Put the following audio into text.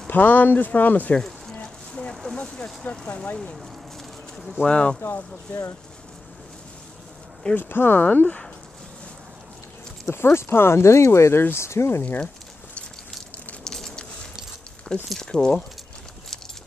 Pond is promised here. Snap, it must have got struck by lightning. Wow. Off up there. Here's pond. The first pond, anyway. There's two in here. This is cool.